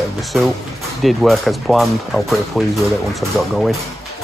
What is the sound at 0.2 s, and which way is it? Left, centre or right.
Speech, centre.